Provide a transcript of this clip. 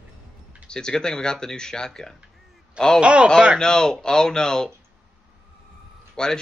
See, it's a good thing we got the new shotgun. Oh, oh, no. Oh, no. Why did